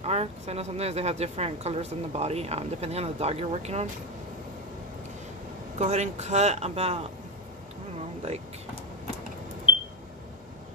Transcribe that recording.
Are, because I know sometimes they have different colors in the body, depending on the dog you're working on. Go ahead and cut about, I don't know, like